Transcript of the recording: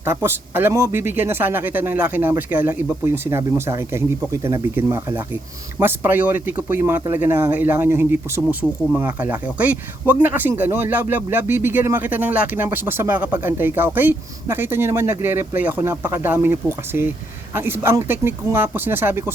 Tapos, alam mo, bibigyan na sana kita ng lucky numbers, kaya lang iba po yung sinabi mo sa akin, kaya hindi po kita nabigyan, mga kalaki. Mas priority ko po yung mga talaga nangangailangan, yung hindi po sumusuko, mga kalaki, okay? Huwag na kasing gano'n, love, love, love, bibigyan naman kita ng lucky numbers basta makakapag-antay ka, okay? Nakita nyo naman nagre-reply ako, napakadami nyo po kasi. Ang technique ko nga po sinasabi ko.